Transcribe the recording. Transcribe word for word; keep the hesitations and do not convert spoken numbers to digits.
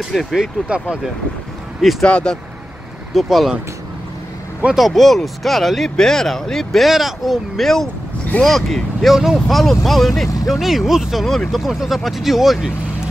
Prefeito tá fazendo. Estrada do Palanque. Quanto ao Boulos, cara, libera, libera o meu blog. Eu não falo mal, eu nem, eu nem uso seu nome. Tô começando a partir de hoje.